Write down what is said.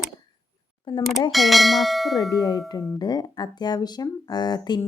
അപ്പം നമ്മുടെ hair mask ready ആയിട്ടുണ്ട്. അത്യാവശ്യം തിൻ.